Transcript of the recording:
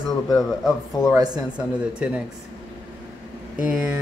A little bit of fluorescence under the TiNiX. And